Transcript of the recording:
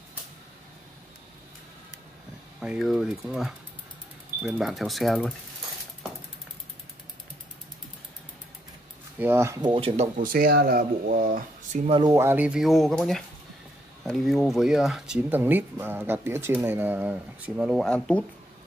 Mayer thì cũng nguyên bản theo xe luôn. Thì bộ chuyển động của xe là bộ Shimano Alivio các bác nhé. Alivio với 9 tầng lip và gạt đĩa trên này là Shimano Altus.